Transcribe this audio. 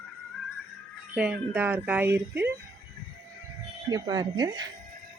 இந்த ஒரு காய் இருக்குது. இங்கே பாருங்கள்.